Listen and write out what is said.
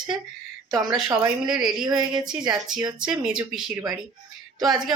তো আমরা সবাই মিলে রেডি হয়ে গেছি, যাচ্ছি হচ্ছে মেজো পিসির বাড়ি। তো আজকে।